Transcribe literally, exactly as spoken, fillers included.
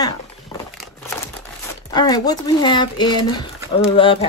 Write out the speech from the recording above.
All right, what do we have in Love House?